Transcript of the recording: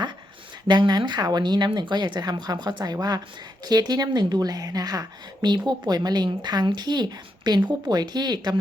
ดังนั้นค่ะวันนี้น้ำหนึ่งก็อยากจะทำความเข้าใจว่าเคสที่น้ำหนึ่งดูแลนะคะ มีผู้ป่วยมะเร็งทั้งที่เป็นผู้ป่วยที่กำ